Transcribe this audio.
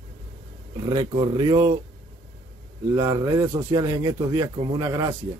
Recorrió las redes sociales en estos días como una gracia.